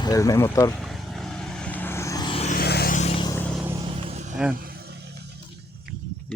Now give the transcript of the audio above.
Dahil may motor. Ayan.